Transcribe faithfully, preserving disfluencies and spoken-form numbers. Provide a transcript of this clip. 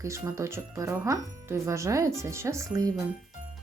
Шматочок пирога, той вважається щасливим.